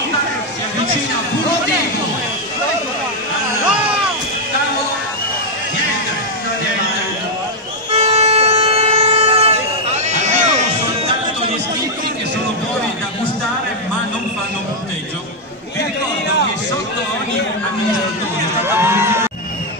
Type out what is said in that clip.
Si avvicina furtivo al tavolo, niente, niente. Arrivano soltanto gli schizzi che sono buoni da gustare ma non fanno punteggio. Vi ricordo che sotto ogni amministratore è stata